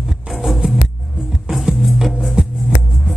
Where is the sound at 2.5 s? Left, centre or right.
Centre.